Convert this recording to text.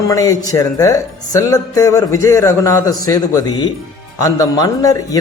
அரண்மனையைச் சேர்ந்த செல்லத்தேவர் விஜய ரகுநாத சேதுபதி அந்த மன்னர்